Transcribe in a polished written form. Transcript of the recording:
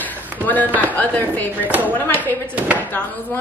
One of my other favorites. So one of my favorites is the McDonald's one.